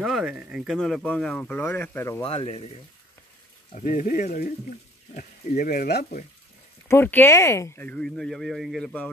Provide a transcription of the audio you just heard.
No, en que no le pongan flores, pero vale, digo. Así decía la vista. Y es verdad, pues. ¿Por qué? No, ya veo en que le pongan.